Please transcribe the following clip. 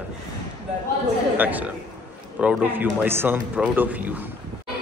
Excellent. Proud of you, my son, proud of you.